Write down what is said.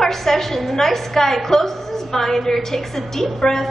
Our session, the nice guy closes his binder, takes a deep breath,